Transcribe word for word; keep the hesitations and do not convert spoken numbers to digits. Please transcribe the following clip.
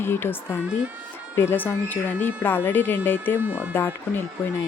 Heat వస్తుంది. పీర్ల స్వామి చూడండి, ఇప్పుడు ఆల్రెడీ రెండైతే దాటుకుని వెళ్ళిపోయినాయి.